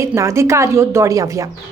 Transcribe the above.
સહિતના અધિકારીઓ દોડી આવ્યા.